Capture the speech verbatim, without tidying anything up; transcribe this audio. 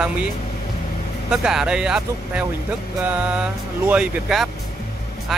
Mỹ. Tất cả ở đây áp dụng theo hình thức uh, nuôi VietGAP.